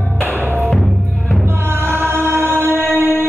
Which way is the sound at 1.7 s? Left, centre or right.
Right.